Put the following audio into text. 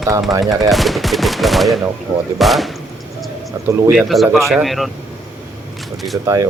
Tama niya, kaya pitik-pitik lang. O, ayan, oh. O, di ba? Natuluyan talaga Dito sa bahay siya. meron. So, dito tayo.